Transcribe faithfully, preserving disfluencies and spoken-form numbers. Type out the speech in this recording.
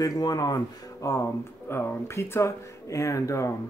Big one on, um, um, pizza, and um,